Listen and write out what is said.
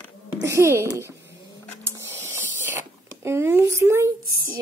Эй. Ну, знаете.